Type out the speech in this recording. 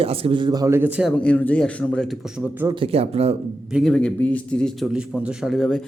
আজকে ভিডিওটি ভালো লেগেছে এবং এই অনুযায়ী 100 নম্বরের একটি প্রশ্নপত্র থেকে আপনারা ভেঙে ভেঙে 20, 30, 40, 50, 60 ভাবে।